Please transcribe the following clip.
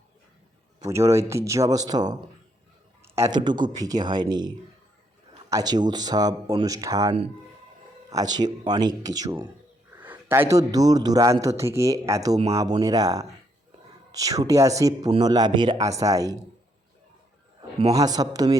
পুজোর ঐতিহ্য অবশ্য এতটুকু ফিকে হয়নি। আছে উৎসব, অনুষ্ঠান, আছে অনেক কিছু। তাই তো দূর দূরান্ত থেকে এত মা বোনেরা ছুটে আসে পুণ্যলাভের আশায় মহাসপ্তমী।